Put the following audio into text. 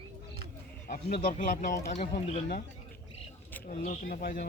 আপনার দরকার হলে আপনি আমাকে আগে ফোন দিবেন না, লোক না পাই।